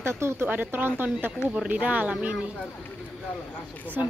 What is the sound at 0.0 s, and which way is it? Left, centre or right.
Speech, right.